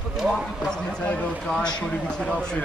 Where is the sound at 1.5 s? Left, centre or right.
Centre.